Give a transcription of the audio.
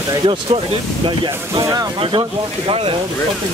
Yo, Stuart. Not yet. Go around. You're going to block the back wall.